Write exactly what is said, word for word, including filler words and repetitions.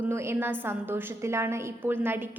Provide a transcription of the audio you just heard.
എന്ന സന്തോഷത്തിലാണ് ഇപ്പോൾ നടി.